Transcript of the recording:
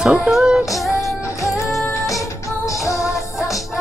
So good.